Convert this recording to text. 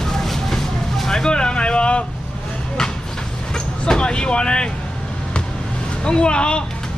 来个人来无？送啊鱼丸的，拢有啦吼。